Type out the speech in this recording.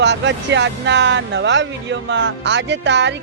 સ્વાગત છે આજના નવા વિડીયોમાં. આજે તારીખ